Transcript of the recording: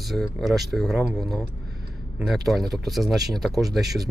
З рештою грам воно не актуальне. Тобто це значення також дещо.